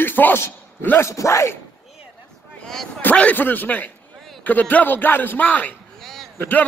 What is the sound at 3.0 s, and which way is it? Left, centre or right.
A man's voice, left.